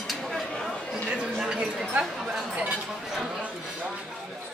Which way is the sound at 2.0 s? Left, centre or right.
Centre.